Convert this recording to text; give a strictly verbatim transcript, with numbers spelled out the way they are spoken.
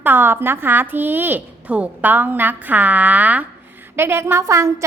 ตอบนะคะที่ถูกต้องนะคะ เด็กๆมาฟังโจ